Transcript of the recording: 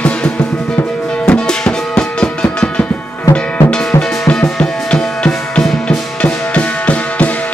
(no speech)